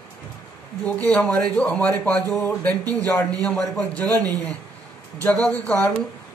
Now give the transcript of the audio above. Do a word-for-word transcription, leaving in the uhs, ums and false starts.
जो कि हमारे जो हमारे पास जो डंपिंग यार्ड नहीं है, हमारे पास जगह नहीं है। जगह के कारण।